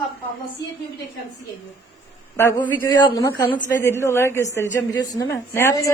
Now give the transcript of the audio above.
Ablası yetmiyor, bir de kendisi geliyor. Bak bu videoyu ablama kanıt ve delil olarak göstereceğim, biliyorsun değil mi? Ne yaptın?